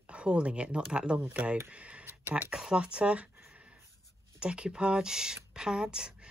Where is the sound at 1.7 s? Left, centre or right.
Right.